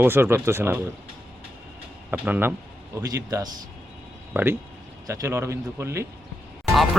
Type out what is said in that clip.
অবসরপ্রাপ্ত সেনাকর্মী। আপনার নাম? অভিজিৎ দাস। বাড়ি? চাঁচল অরবিন্দ পল্লী।